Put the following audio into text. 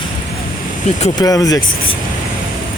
Bir köpeğimiz eksik.